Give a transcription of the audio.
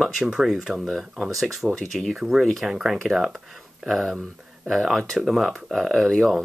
Much improved on the 640G. You really can crank it up. I took them up early on.